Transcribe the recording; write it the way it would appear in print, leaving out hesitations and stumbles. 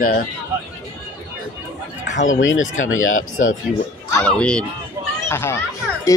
Halloween is coming up, so if you Halloween, haha.